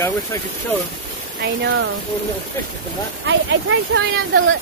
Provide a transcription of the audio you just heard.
I wish I could show them. I know. All the little fishes and that. I tried showing them the